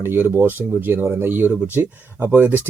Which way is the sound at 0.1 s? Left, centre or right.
Right.